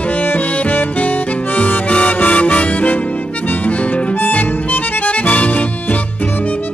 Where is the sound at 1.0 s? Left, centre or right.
Left.